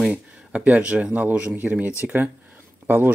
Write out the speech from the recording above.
Мы опять же наложим герметика, положим.